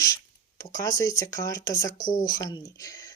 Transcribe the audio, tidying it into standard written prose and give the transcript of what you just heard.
Показується карта закохані.